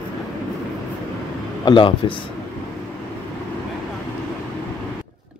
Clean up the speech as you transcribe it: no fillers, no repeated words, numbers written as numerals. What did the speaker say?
अल्लाह हाफिज़।